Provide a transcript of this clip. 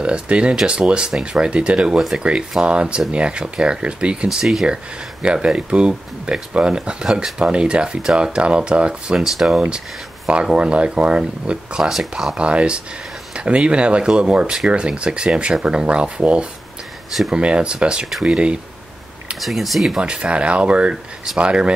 This. They didn't just list things, right? They did it with the great fonts and the actual characters. But you can see here, we got Betty Boop, Bugs Bunny, Daffy Duck, Donald Duck, Flintstones, Foghorn Leghorn, with classic Popeyes. And they even had like a little more obscure things like Sam Shepard and Ralph Wolf, Superman, Sylvester Tweety. So you can see a bunch of Fat Albert, Spider-Man.